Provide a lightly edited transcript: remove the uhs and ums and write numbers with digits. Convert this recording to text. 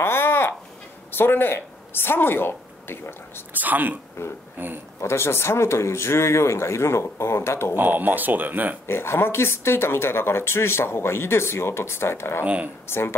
ああ、それね、サムよって言われたんです。サム。うん。私はサムという従業員がいるのだと思う。ああ、まあそうだよね。葉巻吸っていたみたいだから注意した方がいいですよと伝えたら、先輩